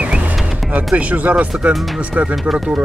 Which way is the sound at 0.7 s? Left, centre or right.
Right.